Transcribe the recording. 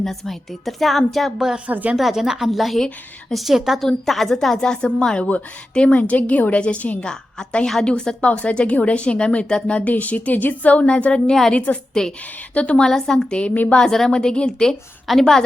माहिती आहे. तर त्या आमच्या सर्जन राजानं आणलं आहे शेतातून ताजं ताजं असं माळवं, ते म्हणजे घेवड्याच्या शेंगा. आता ह्या दिवसात पावसाच्या घेवड्या शेंगा मिळतात ना देशी, त्याची चव ना जरा न्यारीच असते. तर तुम्हाला सांगते, मी बाजारामध्ये गेलते आणि बाजार.